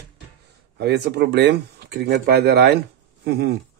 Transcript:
Habe jetzt ein Problem, kriege nicht beide rein.